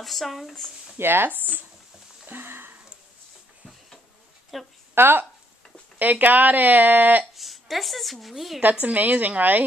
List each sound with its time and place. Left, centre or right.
0.0 s speech: centre
0.9 s speech: right
2.2 s sniff: right
4.5 s speech: centre
4.9 s speech: right
5.9 s speech: right
7.3 s a woman's voice: centre
8.8 s a woman's voice: right